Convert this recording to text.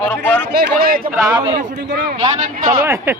बरोबर त्यानंतर चालू आहे.